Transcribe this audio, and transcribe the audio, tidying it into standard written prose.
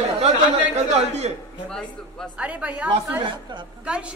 कल तो हल्दी है। अरे भैया, वास्तु में। कल।